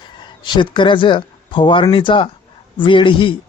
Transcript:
शेतकऱ्याचा फवारणीचा वेळही.